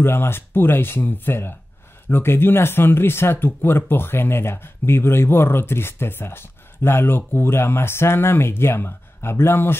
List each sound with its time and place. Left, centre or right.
0.0 s speech: left